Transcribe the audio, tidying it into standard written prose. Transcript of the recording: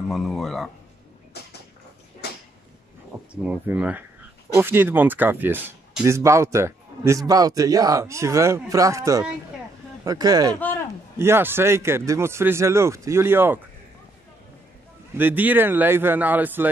Manuela. O tym mówimy. Hoef niet mondkapjes. Dit is buiten. Dit is buiten, ja. Zie je wel? Prachtig. Oké. Ja, zeker. Dit moet frisse lucht. Jullie ook. De dieren leven en alles.